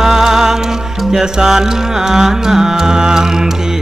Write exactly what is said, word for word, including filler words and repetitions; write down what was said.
งจะสรรหานางที่